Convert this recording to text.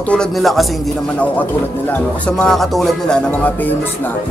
Katulad nila kasi hindi naman ako katulad nila, no? Sa mga katulad nila na mga famous na,